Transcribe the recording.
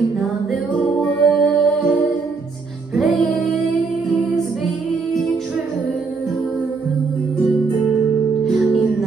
In other words, please be true. In